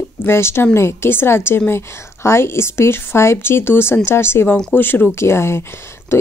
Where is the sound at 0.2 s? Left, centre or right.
Left.